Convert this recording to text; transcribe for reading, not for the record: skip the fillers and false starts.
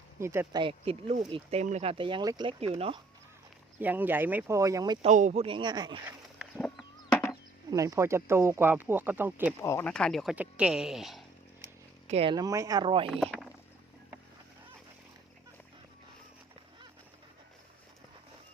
นี่จะแตกติดลูกอีกเต็มเลยค่ะ แต่ยังเล็กๆอยู่เนาะ ยังใหญ่ไม่พอยังไม่โตพูดง่ายๆ ไหนพอจะโตกว่าพวกก็ต้องเก็บออกนะคะ เดี๋ยวเขาจะแก่ แก่แล้วไม่อร่อย